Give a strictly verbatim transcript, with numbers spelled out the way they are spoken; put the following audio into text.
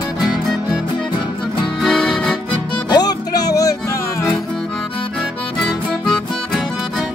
Otra vuelta.